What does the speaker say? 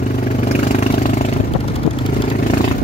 (no speech)